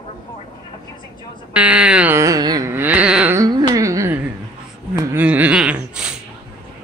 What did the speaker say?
Report accusing Joseph.